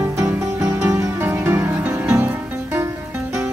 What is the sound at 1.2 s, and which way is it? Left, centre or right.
Music, right.